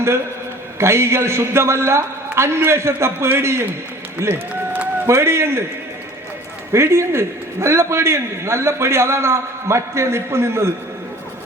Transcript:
കൈകൾ ശുദ്ധമല്ല, അന്വേഷണത്തെ പേടിയുണ്ട്, ഇല്ലേ? പേടിയുണ്ട്, പേടിയുണ്ട്, നല്ല പേടിയുണ്ട്, നല്ല പേടി. അതാണ് ആ മറ്റേ നിപ്പ് നിന്നത്.